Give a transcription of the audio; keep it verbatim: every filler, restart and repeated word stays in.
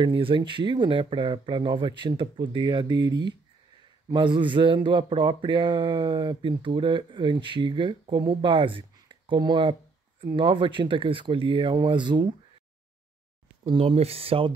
Verniz antigo, né, para a nova tinta poder aderir, mas usando a própria pintura antiga como base. Como a nova tinta que eu escolhi é um azul, o nome oficial.